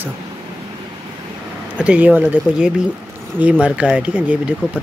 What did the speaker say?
अच्छा ये वाला देखो, ये भी ये मार्का है, ठीक है। ये भी देखो।